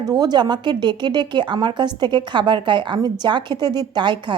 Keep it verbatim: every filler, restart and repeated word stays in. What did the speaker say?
রোজ আমাকে ডেকে ডেকে আমার কাছ থেকে খাবার খায়, আমি যা খেতে দিই তাই খায়।